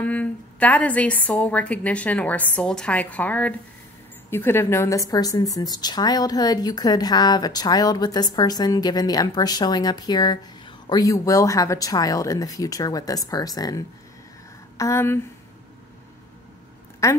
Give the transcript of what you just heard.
That is a soul recognition or a soul tie card. You could have known this person since childhood. You could have a child with this person, given the Empress showing up here, or you will have a child in the future with this person. I'm